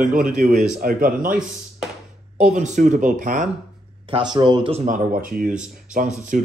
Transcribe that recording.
I'm going to do is I've got a nice oven suitable pan, casserole, doesn't matter what you use, as long as it's suitable.